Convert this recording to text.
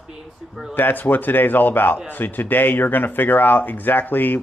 Being super like, That's what today's all about. Yeah. So today you're going to figure out exactly